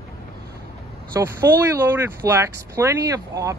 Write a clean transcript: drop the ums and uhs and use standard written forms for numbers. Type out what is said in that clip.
So fully loaded flex, plenty of